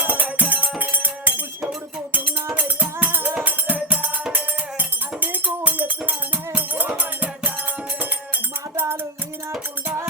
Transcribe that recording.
ఉసుక ఉడుకుతున్నారయ్యా అని నీకు చెప్పినానే, మాటలు వినకుండా.